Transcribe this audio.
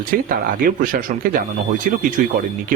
তার আগেও প্রশাসনকে জানানো হয়েছিল, কিছুই করেননি।